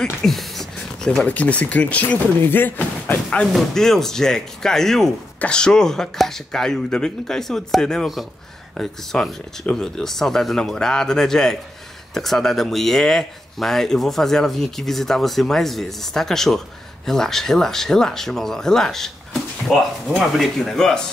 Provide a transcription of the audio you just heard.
Levar aqui nesse cantinho pra mim ver. Ai, ai, meu Deus, Jack, caiu. Cachorro, a caixa caiu. Ainda bem que não caiu em cima de você, né, meu cão? Ai, que sono, gente. Oh, meu Deus, saudade da namorada, né, Jack? Tá com saudade da mulher, mas eu vou fazer ela vir aqui visitar você mais vezes, tá, cachorro? Relaxa, relaxa, relaxa, irmãozão, relaxa. Ó, vamos abrir aqui o negócio.